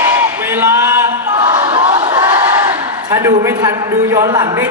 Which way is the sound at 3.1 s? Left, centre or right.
Centre.